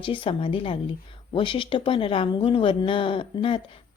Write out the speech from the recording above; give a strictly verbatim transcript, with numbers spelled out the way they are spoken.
समाधी लागली. वशिष्ठ पण रामगुण वर्णनात.